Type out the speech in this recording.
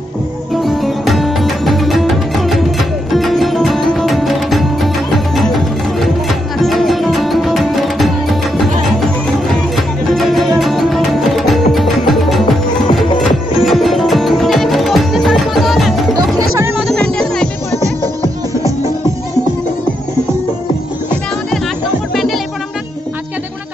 এটা একদম দক্ষিণেশ্বরের মতো প্যান্ডেল টাইপের করেছে। এটা আমাদের 8 নম্বর প্যান্ডেল। এরপর আমরা আজকে আর দেখবো না।